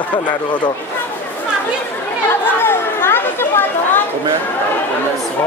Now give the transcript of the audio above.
なるほど。米。